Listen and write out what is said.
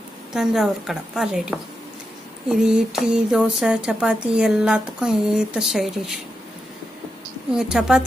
Thanjavur Kadapa ready. இது இட்லி, தோசை, சப்பாத்தி எல்லாத்துக்கும் ஏற்ற சைடிஷ். நீங்கள் சப்பாத்தி.